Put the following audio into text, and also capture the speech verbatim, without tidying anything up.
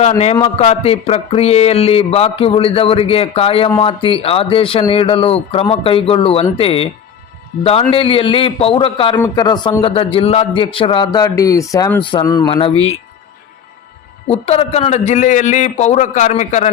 ನೇಮಕಾತಿ ಪ್ರಕ್ರಿಯೆಯಲ್ಲಿ ಬಾಕಿ ಉಳಿದವರಿಗೆ ಕಾಯಮಾತಿ ಆದೇಶ ನೀಡಲು ಕ್ರಮ ಕೈಗೊಳ್ಳುವಂತೆ ದಾಂಡೇಲಿಯಲ್ಲಿ ಪೌರ ಕಾರ್ಮಿಕರ ಸಂಘದ ಜಿಲ್ಲಾಧ್ಯಕ್ಷರಾದ ಡಿ ಸ್ಯಾಮ್ಸನ್ ಮನವಿ. ಉತ್ತರ ಕನ್ನಡ ಜಿಲ್ಲೆಯಲ್ಲಿ ಪೌರ ಕಾರ್ಮಿಕರ.